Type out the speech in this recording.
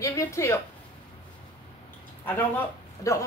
Give you a tip. I don't know.